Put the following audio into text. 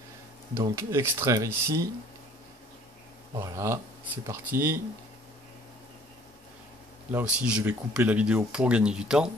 Donc extraire ici. Voilà, c'est parti. Là aussi, je vais couper la vidéo pour gagner du temps.